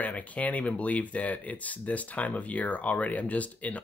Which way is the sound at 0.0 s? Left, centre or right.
Left.